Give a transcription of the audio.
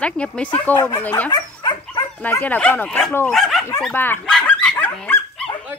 Đách nhập Mexico mọi người nhé. Này kia là con ở Carlo Ipo 3. Đấy.